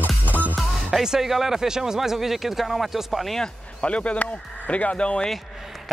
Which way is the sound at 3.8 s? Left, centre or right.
Left.